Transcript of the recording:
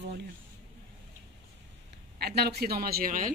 Volume. عندنا l'oxydant Majirel.